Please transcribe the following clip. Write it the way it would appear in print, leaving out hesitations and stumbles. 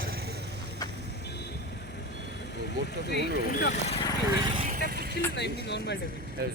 মোড়টা তো অন্যরকম। কোনটা করছিল না এমনি নর্মালটা?